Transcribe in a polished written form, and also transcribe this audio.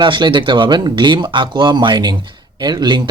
আসলেই দেখতে পাবেন গ্লিম আকুয়া মাইনিং এর লিঙ্কটা।